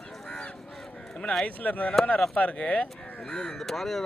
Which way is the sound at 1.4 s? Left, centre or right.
Left.